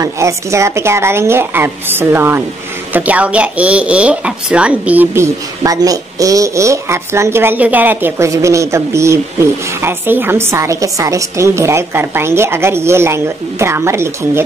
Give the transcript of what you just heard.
S की जगह पे क्या डालेंगे, एप्सिलॉन। तो क्या हो गया, ए ए epsilon B B. बाद में ए ए एप्सिलॉन की वैल्यू क्या रहती है, कुछ भी नहीं, तो बी बी। ऐसे ही हम सारे के सारे स्ट्रिंग डिराइव कर पाएंगे अगर ये लैंग्वेज ग्रामर लिखेंगे।